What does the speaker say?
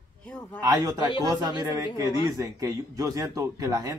Jehová. Hay otra cosa, mire, que dicen que yo siento que la gente.